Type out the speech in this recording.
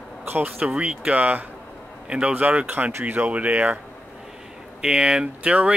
Costa Rica, and those other countries over there. And they're